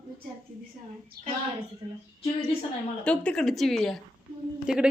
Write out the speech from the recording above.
विचारते दिसा नाही. काय करायचं तुला? चिवी दिसत नाही मला. तो तिकडे चिवी या तिकडे.